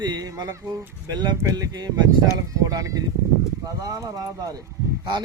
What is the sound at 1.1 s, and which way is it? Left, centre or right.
Speech, right.